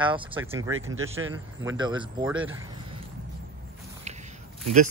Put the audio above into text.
House looks like it's in great condition. Window is boarded. This